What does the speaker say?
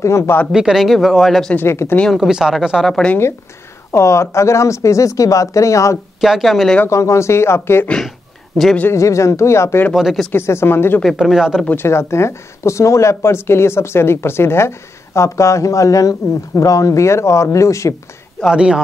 में बात भी करेंगे, wild life sanctuary कितनी है उनको भी सारा का सारा पढ़ेंगे। और अगर हम स्पीसीज की बात करें, यहाँ क्या क्या मिलेगा, कौन कौन सी आपके जीव जंतु या पेड़ पौधे किस किस से संबंधित जो पेपर में ज़्यादातर पूछे जाते हैं, तो स्नो लेपर्ड्स के लिए सबसे अधिक प्रसिद्ध है आपका Himalayan brown bear और ब्लू शिप आदि यहाँ।